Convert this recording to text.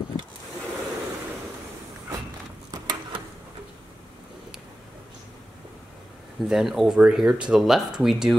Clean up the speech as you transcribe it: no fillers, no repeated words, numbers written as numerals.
Then over here to the left, we do